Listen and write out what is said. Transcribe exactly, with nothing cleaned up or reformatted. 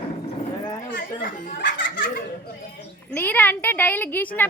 నీర అంటే డైలీ గీసిన.